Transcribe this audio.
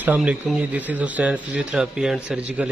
अस्सलाम जी, this is Hussain Physiotherapy and Surgical।